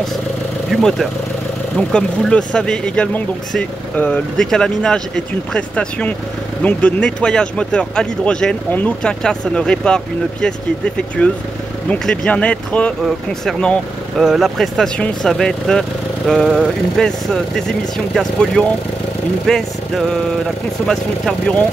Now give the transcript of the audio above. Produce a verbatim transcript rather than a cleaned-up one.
Du moteur. Donc comme vous le savez également, donc c'est euh, le décalaminage est une prestation donc de nettoyage moteur à l'hydrogène. En aucun cas ça ne répare une pièce qui est défectueuse. Donc les bien-être euh, concernant euh, la prestation, ça va être euh, une baisse des émissions de gaz polluants, une baisse de la consommation de carburant.